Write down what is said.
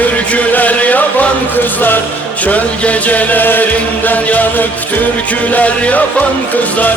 Türküler yapan kızlar, çöl gecelerinden yanık türküler yapan kızlar.